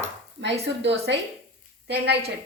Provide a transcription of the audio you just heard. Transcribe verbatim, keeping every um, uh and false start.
மைசூர் தோசை, தேங்காய் சட்னி.